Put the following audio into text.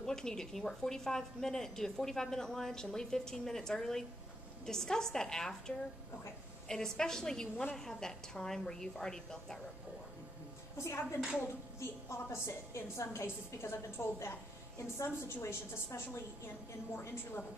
What can you do? Can you work 45 minute, do a 45-minute lunch and leave 15 minutes early? Discuss that after. Okay. And especially you want to have that time where you've already built that rapport. Well, see, I've been told the opposite in some cases because I've been told that in some situations, especially in more entry level